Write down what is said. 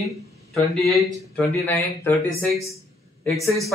28, 29, 36. Exercise.